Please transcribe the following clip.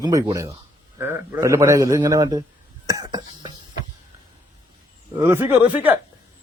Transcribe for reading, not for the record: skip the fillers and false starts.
പോയിക്കൂടെ? വലിയ പണിയാകില്ല ഇങ്ങനെ മറ്റേ. റഫീഖ റഫീഖ.